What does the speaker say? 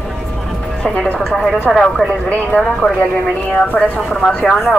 Señores pasajeros, Arauca les brinda una cordial bienvenida. Para su información, la